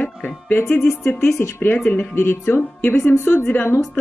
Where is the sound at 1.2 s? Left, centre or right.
Left.